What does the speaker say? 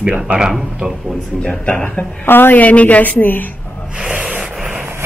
Bilah parang ataupun senjata. Oh ya, ini guys nih.